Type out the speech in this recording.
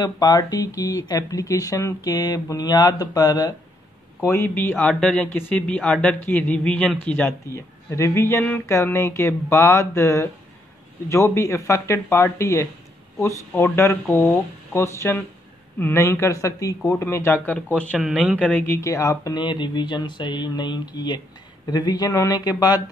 Party की application के बुनियाद पर कोई भी आर्डर या किसी भी आर्डर की रिवीजन की जाती है। रिवीजन करने के बाद जो भी अफेक्टेड पार्टी है उस ऑर्डर को क्वेश्चन नहीं कर सकती, कोर्ट में जाकर क्वेश्चन नहीं करेगी कि आपने रिवीजन सही नहीं की है। रिवीजन होने के बाद।